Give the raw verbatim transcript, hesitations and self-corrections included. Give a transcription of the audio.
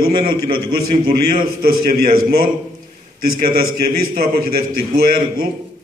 Προηγούμενου Κοινοτικού Συμβουλίου στο σχεδιασμό της κατασκευής του αποχετευτικού έργου.